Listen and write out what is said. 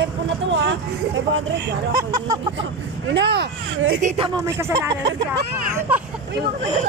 Tempo na to ah. 500. Yari ako. Ina! Si tita mo may kasalanan sa ako. Uy, mga.